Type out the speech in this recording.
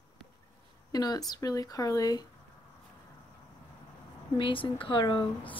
You know, it's really curly, amazing curls.